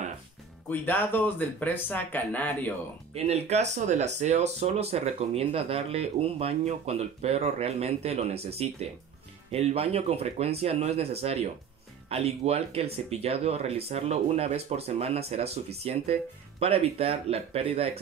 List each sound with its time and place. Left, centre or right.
0.7 s speech: centre
3.3 s speech: right